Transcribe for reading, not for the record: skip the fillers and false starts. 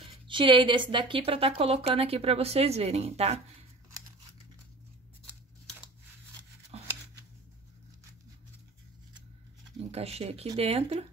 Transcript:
Tirei desse daqui pra tá colocando aqui pra vocês verem, tá? Encaixei aqui dentro.